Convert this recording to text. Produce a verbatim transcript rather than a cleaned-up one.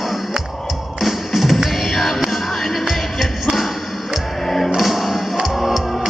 They are blind and they can fly.